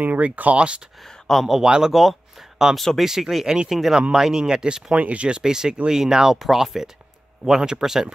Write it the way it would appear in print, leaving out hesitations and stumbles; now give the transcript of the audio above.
Rig cost a while ago. So basically anything that I'm mining at this point is just basically now profit, 100%